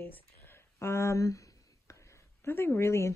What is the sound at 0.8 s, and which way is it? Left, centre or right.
Speech, left.